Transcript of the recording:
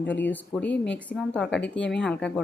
জল ইউজ করি। ম্যাক্সিমাম তরকারিতেই আমি হালকা গরম।